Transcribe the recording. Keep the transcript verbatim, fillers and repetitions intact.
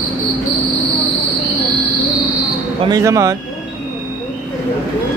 Pamisa man.